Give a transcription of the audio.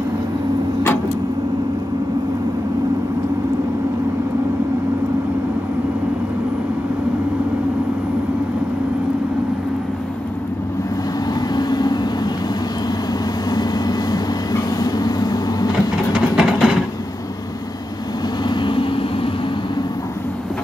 (no speech)